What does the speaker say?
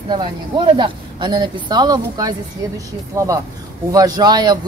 Основания города, она написала в указе следующие слова. Уважая